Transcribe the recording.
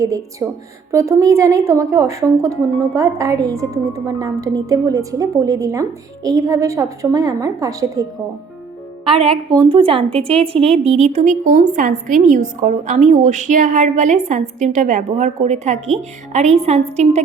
দেখছো। প্রথমেই জানাই তোমাকে অসংখ্য ধন্যবাদ। আর এই যে তুমি তোমার নামটা নিতে বলেছিলে, বলে দিলাম। এইভাবে সবসময় আমার পাশে থেকো। আর এক বন্ধু জানতে চেয়েছিলে, দিদি তুমি কোন সানস্ক্রিন ইউজ করো? আমি ওশিয়া হার্বালের সানস্ক্রিনটা ব্যবহার করে থাকি। আর এই সানস্ক্রিনটা